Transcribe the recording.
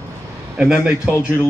And then they told you to